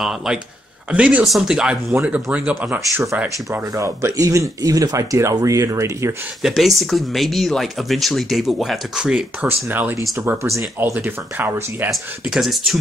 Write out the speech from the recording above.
Like, maybe it was something I wanted to bring up. I'm not sure if I actually brought it up, but even if I did, I'll reiterate it here. That basically maybe like eventually David will have to create personalities to represent all the different powers he has, because it's too